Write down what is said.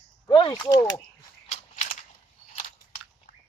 Guys, oh.